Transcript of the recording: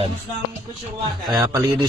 Kaya palinis.